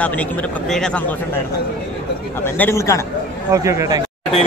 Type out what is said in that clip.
അഭിനയിക്കുമ്പോൾ ഒരു പ്രത്യേക സന്തോഷം ഉണ്ടായിരുന്നു. അപ്പോൾ എന്തായാലും നിങ്ങൾ കാണാം. Okay, thank.